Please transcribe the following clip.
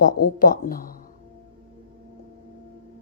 Pom ub pom no.